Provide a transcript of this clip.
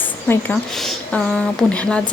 नाही का पुण्याला.